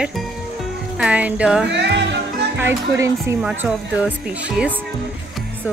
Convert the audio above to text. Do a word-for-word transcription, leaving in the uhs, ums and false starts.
And uh, I couldn't see much of the species. So.